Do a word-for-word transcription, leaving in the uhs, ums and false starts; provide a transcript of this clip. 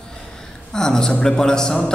Ah, nossa preparação.